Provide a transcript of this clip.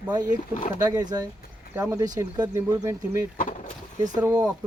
Bye 1 फूट खड्डा घ्यायचा आहे. त्यामध्ये शेणखत, निंबूळ पेंट, थिमेट हे सर्व वापरून.